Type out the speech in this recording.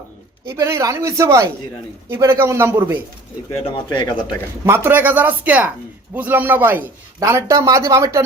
এই পেয়ারা রানিং হচ্ছে ভাই? জি, রানিং। এই পেয়ারা কেমন দাম পড়বে? এই পেয়ারটা মাত্র 1000 টাকা। মাত্র 1000 আজকে? বুঝলাম না ভাই, ডানেরটা মাদি বামেরটা।